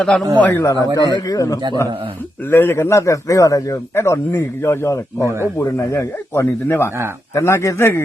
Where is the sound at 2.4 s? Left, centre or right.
Left.